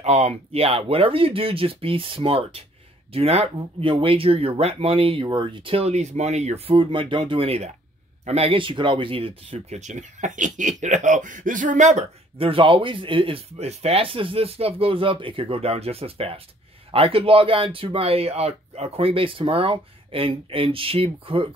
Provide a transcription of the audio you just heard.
Yeah, whatever you do, just be smart. Do not, wager your rent money, your utilities money, your food money. Don't do any of that. I mean, I guess you could always eat at the soup kitchen. You know, just remember, there's always, as fast as this stuff goes up, it could go down just as fast. I could log on to my Coinbase tomorrow, and she